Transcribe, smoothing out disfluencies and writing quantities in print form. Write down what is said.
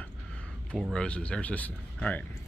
Four Roses. There's this. All right.